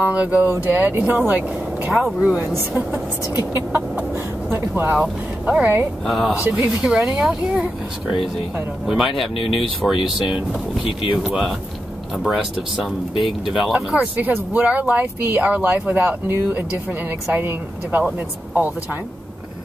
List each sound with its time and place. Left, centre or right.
0.0 s speech: centre
1.9 s speech: centre
2.4 s speech: right
6.0 s speech: centre
6.3 s speech: centre
8.8 s speech: centre
13.2 s speech: centre
13.9 s speech: right